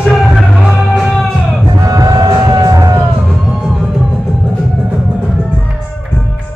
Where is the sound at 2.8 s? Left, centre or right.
Right.